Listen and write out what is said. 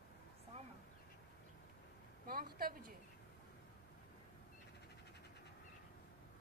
سامان. من خطا بجیر.